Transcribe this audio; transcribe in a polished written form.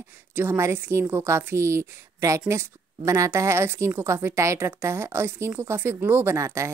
जो हमारे स्किन को काफ़ी ब्राइटनेस बनाता है और स्किन को काफ़ी टाइट रखता है और स्किन को काफ़ी ग्लो बनाता है।